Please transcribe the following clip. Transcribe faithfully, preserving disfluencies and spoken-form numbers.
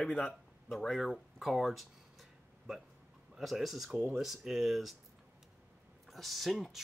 Maybe not the regular cards, but I say this is cool. This is a